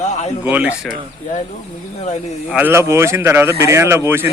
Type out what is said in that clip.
గోలిస్తాడు. అలా పోసిన తర్వాత బిర్యానీలో పోసిన.